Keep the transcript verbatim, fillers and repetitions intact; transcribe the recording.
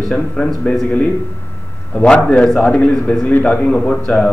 Friends, basically what this article is basically talking about uh,